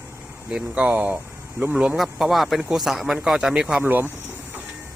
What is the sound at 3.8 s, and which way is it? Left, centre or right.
Speech, right.